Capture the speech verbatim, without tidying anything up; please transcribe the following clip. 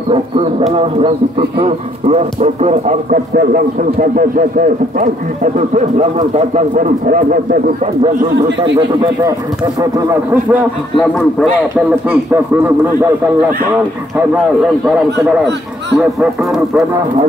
Pokir sana yang dituju, ya Pokir angkat langsung saja ke depan, tujuh, namun datang dari bola ke depan yang diberikan kepada Pokir maksudnya, namun bola terlebih dahulu meninggalkan lapangan, hanya lemparan ke dalam. Ya Pokir rupanya.